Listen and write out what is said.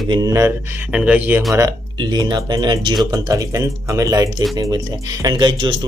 Winner. And guys ये हमारा Leena pen and 045 pen हमें लाइट देखने को मिलते हैं। एंड गाइस जो।